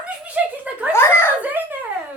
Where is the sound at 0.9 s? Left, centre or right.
Left.